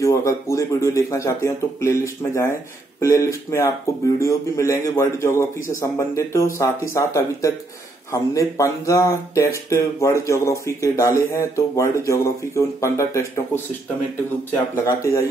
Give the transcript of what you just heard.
जो अगर पूरे वीडियो देखना चाहते हैं तो प्लेलिस्ट में जाएं, प्लेलिस्ट में आपको वीडियो भी मिलेंगे वर्ल्ड ज्योग्राफी से संबंधित। तो साथ ही साथ अभी तक हमने 15 test world geography के डाले हैं, तो वर्ल्ड ज्योग्राफी के उन 15 टेस्टों को सिस्टमेटिक रूप से आप लगाते जाइए।